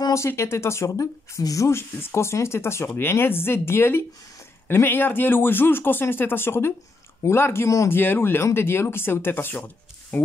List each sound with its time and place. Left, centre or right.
0.3 s speech: left